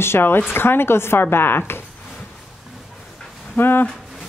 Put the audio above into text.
Show. It kind of goes far back. Well,